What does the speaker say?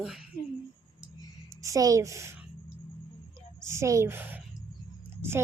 Safe. Safe.